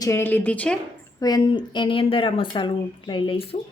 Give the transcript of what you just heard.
છીણી લીધી છે. હવે એની અંદર આ મસાલો લઈ લઈશું.